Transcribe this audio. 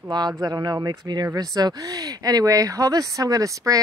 logs, I don't know, makes me nervous. So anyway, all this I'm going to spray.